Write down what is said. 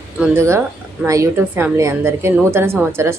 ముందుగా నా YouTube family అందరికీ నూతన సంవత్సర.